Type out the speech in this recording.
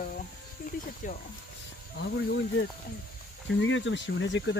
힘드셨죠? 아, 그리고 이제 저녁에는 좀 시원해졌거든.